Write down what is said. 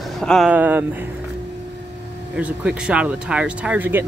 There's a quick shot of the tires. Tires are getting